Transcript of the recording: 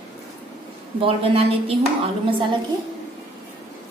Ball बना लेती हूँ आलू मसाला के।